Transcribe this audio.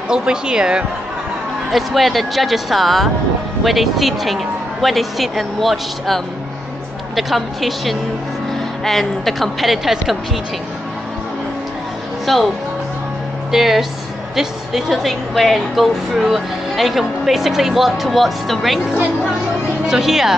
Over here is where the judges are, where they sit and watch the competitions and the competitors competing. So there's this little thing where you go through and you can basically walk towards the ring. So here.